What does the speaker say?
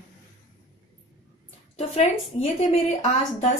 तो फ्रेंड्स, ये थे मेरे आज 10